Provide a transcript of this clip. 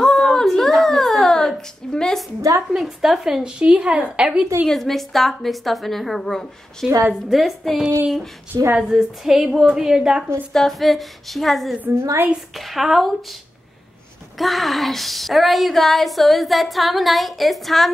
Oh, look, Miss Doc McStuffins. She has everything is Miss Doc McStuffins in her room. She has this thing. She has this table over here, Doc McStuffins. She has this nice couch. Gosh. All right, you guys. So it's that time of night. It's time